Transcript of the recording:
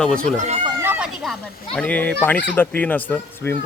वसूल आहे. आणि पाणीसुद्धा क्लीन असतं. स्विमिंग.